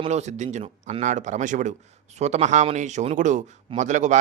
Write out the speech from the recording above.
సిద్ధించును అన్నాడు పరమశివుడు. సూతమహాముని శౌనకుడు మొదలగు.